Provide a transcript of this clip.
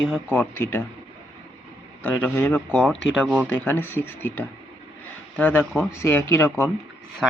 হয়? কট থিটা। তাহলে এটা হয়ে যাবে কট থিটা বলতে এখানে সেক থিটা। তাহলে দেখো, সে একই রকম।